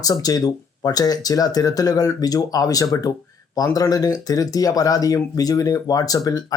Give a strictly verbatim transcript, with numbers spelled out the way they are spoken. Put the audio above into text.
WhatsApp ചെയ്തു. പക്ഷേ ചില തിരുത്തലുകൾ ബിജു ആവശ്യപ്പെട്ടു. പന്ത്രണ്ടിന് തിരുത്തിയ പരാതിയും ബിജുവിന് വാട്സപ്പിൽ.